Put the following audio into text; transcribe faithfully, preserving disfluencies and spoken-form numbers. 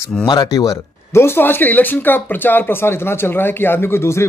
मराठीवर. दोस्तों, आजकल इलेक्शन का प्रचार प्रसार इतना चल रहा है कि आदमी कोई दूसरी।